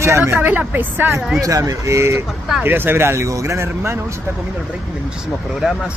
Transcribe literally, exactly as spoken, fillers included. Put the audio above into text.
Otra vez la pesada. Escúchame, eh, quería saber algo. Gran Hermano hoy se está comiendo el rating de muchísimos programas.